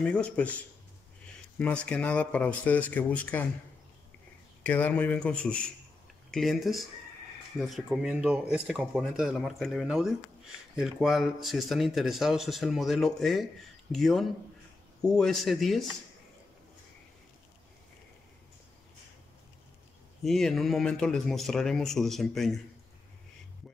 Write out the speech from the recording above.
Amigos, pues más que nada para ustedes que buscan quedar muy bien con sus clientes, les recomiendo este componente de la marca Eleven Audio, el cual, si están interesados, es el modelo E-US10, y en un momento les mostraremos su desempeño.